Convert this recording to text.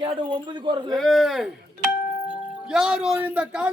9 குரல். யாரோ இந்த.